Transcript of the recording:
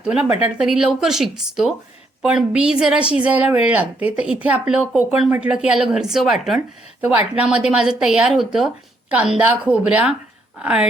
ना, बटाटा तरी लवकर शिजतो, पण बी जरा शिजायला वेळ लागते. तर इथे आपलं कोकण म्हटलं की आलं घरचं वाटण. तर वाटणामध्ये माझं तयार होतं कांदा, खोबरा आणि.